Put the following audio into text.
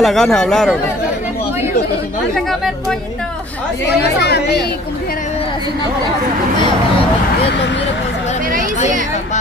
La gana hablaron. Vamos a comer pollito. Sí, no sé, a mí, como dijera yo, así una pareja así como ella, ¿verdad? Yo lo miro como si fuera mi papá.